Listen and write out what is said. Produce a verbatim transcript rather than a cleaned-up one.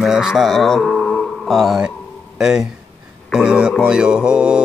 Man, it's not, uh, alright, hey, and up on your whole.